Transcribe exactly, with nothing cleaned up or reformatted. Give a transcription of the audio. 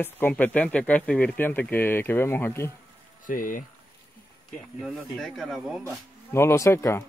Es competente acá este vertiente que, que vemos aquí. Sí. No lo seca la bomba. ¿No lo seca?